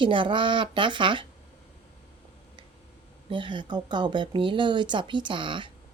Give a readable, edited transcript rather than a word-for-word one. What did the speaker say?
ชินราชนะคะ เนื้อหาเก่าๆแบบนี้เลยจ้ะพี่จ๋า